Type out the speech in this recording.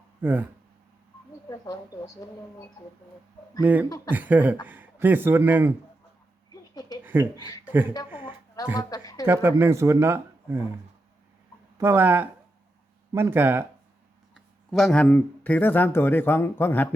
เออ มีแต่สองตัว 01 10 มี 01 เจ้าผู้มักแล้วมักก็ซื้อ กับ 10 เนาะ เออ เพราะว่ามันก็วางหันถือทั้งสามตัวนี่ของหัด